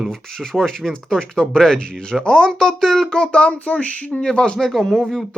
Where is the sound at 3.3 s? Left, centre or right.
Left.